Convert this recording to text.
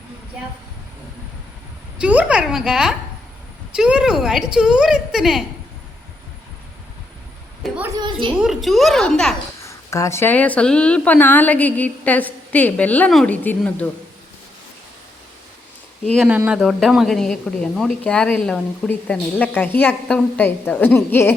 ಚೂರು ಬರ್ ಮಗ, ಚೂರು ಐಟ್ ಚೂರು ಇತ್ತನೆ, ಚೂರು ಚೂರು ಒಂದ. ಕಷಾಯ ಸ್ವಲ್ಪ ನಾಲಗೆಗೆ ಇಟ್ಟಷ್ಟೇ, ಬೆಲ್ಲ ನೋಡಿ ತಿನ್ನುದು. ಈಗ ನನ್ನ ದೊಡ್ಡ ಮಗನಿಗೆ ಕುಡಿಯ ನೋಡಿ, ಕ್ಯಾರೆಲ್ಲ ಅವನಿಗೆ ಕುಡಿತಾನೆ, ಎಲ್ಲ ಕಹಿ ಆಗ್ತಾ ಉಂಟಾಯ್ತು ಅವನಿಗೆ.